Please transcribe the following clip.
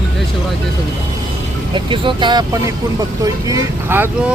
जय शिवराय, जय संविधान. नक्कीच काय आपण एकूण बघतोय की हा जो